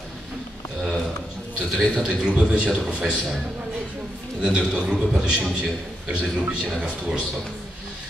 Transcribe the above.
Të drejtat e grupeve që ato përfaqësojnë. Dhe ndër këto grupe padyshim që është dhe grupi që na ka ftuar sot.